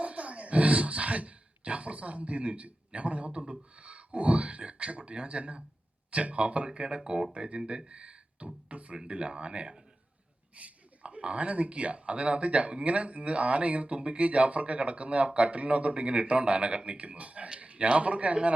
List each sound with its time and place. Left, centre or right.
0.0 s speech: right
7.7 s a sound: right
8.7 s speech: right
10.5 s speech: right